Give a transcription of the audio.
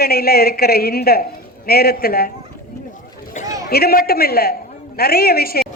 இருக்கிற இந்த நேரத்துல இது மட்டும் இல்ல, நிறைய விஷயம்.